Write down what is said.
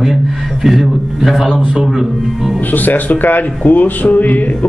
Já falamos sobre o sucesso do CAD, curso e o